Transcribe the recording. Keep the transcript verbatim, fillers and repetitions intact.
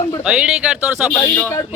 I D card ತೋರ್ಸಪ್ಪ ನಿಂದು.